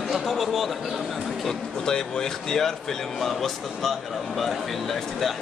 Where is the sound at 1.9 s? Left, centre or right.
Centre.